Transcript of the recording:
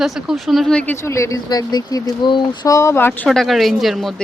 আজকে খুব সুন্দর সুন্দর কিছু লেডিস ব্যাগ দেখিয়ে দিব, সব 800 টাকার রেঞ্জের মধ্যে।